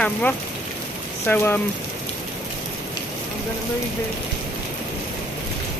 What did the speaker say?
Camera. So I'm going to move it.